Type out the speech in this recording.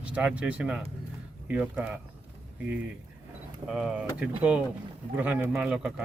Start చేసిన ఈ యొక్క టిడ్కో గృహ నిర్మాణాల యొక్క.